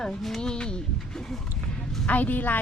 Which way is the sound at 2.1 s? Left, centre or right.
Left.